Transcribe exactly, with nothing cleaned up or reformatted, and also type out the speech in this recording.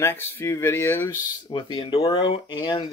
Next few videos with the Enduro and